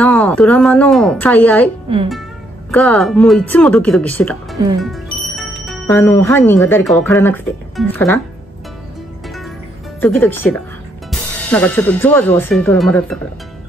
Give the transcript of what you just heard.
のドラマの最愛がもういつもドキドキしてた。犯人が誰かわからなくて、かな、ドキドキしてた。なんかちょっとゾワゾワするドラマだったから。